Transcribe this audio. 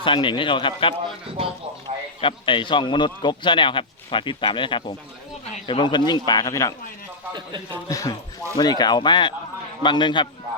สร้างเหน่งให้เราครับกับไอช่องมนุษย์กบ Channel ครับฝากติดตามด้วยนะครับผม ไปเบิ่งเพิ่นยิ่งป่าครับพี่น้อง วันนี้ก็เอามา บางหนึงครับ